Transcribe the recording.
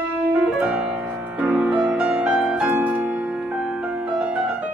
(no speech)